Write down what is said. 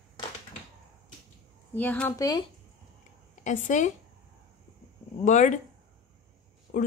यहाँ पे ऐसे बर्ड।